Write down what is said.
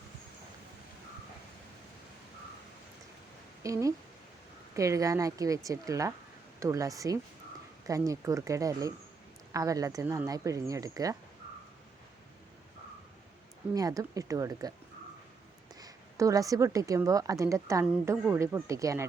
ഇനി കഴുകാനാക്കി വെച്ചിട്ടുള്ള തുളസിയും കഞ്ഞിക്കൂർക്കയുടെ ഇലയും ആ വെള്ളത്തിൽ നന്നായി പിഴിഞ്ഞെടുക്കുക. ഇനി അതും ഇട്ട് കൊടുക്കുക. തുളസി പൊട്ടിക്കുമ്പോൾ അതിന്റെ തണ്ടും കൂടി പൊട്ടിക്കാനായിട്ട്.